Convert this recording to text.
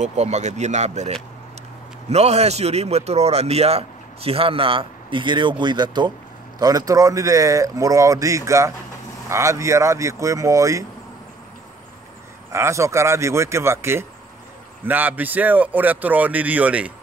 Gũkorwo magĩthiĩ na mbere. No he ciũria imwe tũrorania cihana igĩrĩ ũguo ithatũ, tondũ nĩ tũronire mũrũ wa Odinga athiĩ arathiĩ kwĩ Moi, aracoka arathiĩ gwĩ Kĩbakĩ, na mbica ĩyo ũrĩa tũronirio rĩ.